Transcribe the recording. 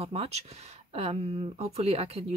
Not much. Hopefully I can use.